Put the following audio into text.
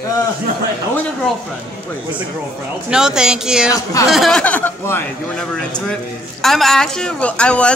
Go with your girlfriend, please. With the girlfriend. No, thank you. Why? You were never into it? I was.